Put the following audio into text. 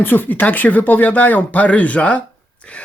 I tak się wypowiadają Paryża.